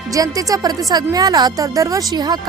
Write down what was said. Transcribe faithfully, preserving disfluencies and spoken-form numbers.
जनतेचा प्रतिसाद मिळाला तर दरवर्षी हा.